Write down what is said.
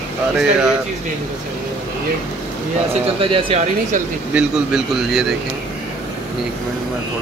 अरे यार, ये चीज़ डेंजरस है, ये ऐसे चलता है जैसे आरी नहीं चलती। बिल्कुल बिल्कुल। ये देखें, एक मिनट में थोड़ा।